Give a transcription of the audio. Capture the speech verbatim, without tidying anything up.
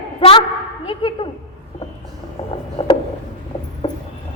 जा, निघ इथून.